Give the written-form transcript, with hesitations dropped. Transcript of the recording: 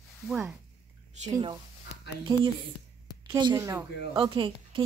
What? Chanel. Can you? Chanel. Okay. Can